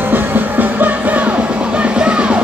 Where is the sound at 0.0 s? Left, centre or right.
Right.